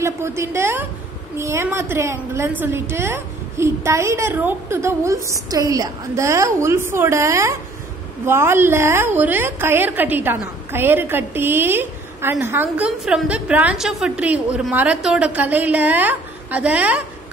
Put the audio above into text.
போத்திண்டு நீ ஏமாத்துற எங்களன்னு சொல்லிட்டு he tied a rope to the wolf's tail. அந்த உல்ஃபோட வால்ல ஒரு கயர் கட்டிட்டானா. கயிறு கட்டி and hung him from the branch of a tree. ஒரு மரத்தோட கிளையில அதை.